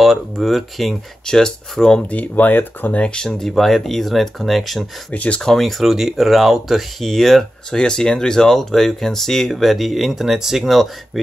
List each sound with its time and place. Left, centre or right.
0.0 s speech: centre
1.2 s speech: centre
2.0 s speech: left
3.0 s speech: centre
5.1 s speech: left
5.4 s speech: centre
7.7 s speech: centre